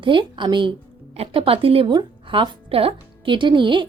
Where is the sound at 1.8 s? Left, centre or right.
Right.